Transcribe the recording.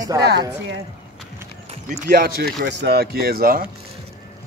Grazie. Vi piace questa chiesa?